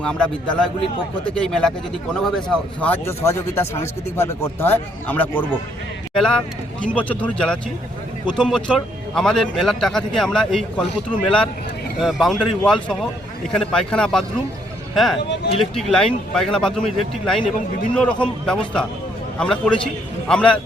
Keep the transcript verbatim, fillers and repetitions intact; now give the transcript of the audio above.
আমরা বিদ্যালয়গুলির পক্ষ থেকে এই মেলাকে যদি কোনোভাবে সাহায্য সহযোগিতা সাংস্কৃতিকভাবে করতে হয়, আমরা করব। মেলা তিন বছর ধরে চালাচ্ছি। প্রথম বছর আমাদের মেলার টাকা থেকে আমরা এই কল্পতরু মেলার বাউন্ডারি ওয়াল সহ এখানে পায়খানা বাথরুম, হ্যাঁ, ইলেকট্রিক লাইন, পায়খানা বাথরুমে ইলেকট্রিক লাইন এবং বিভিন্ন রকম ব্যবস্থা আমরা করেছি। আমরা।